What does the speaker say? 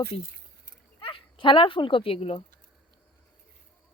Copy, খেলার ফুলকপি এগুলো।